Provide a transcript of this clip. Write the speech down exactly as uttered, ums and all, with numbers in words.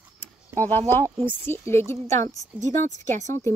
On va voir aussi le guide d'identification des